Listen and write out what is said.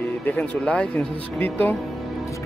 Dejen su like si no se han suscrito.